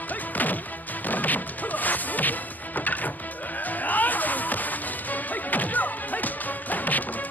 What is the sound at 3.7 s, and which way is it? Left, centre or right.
Music, left.